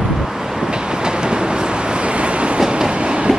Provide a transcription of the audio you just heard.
(no speech)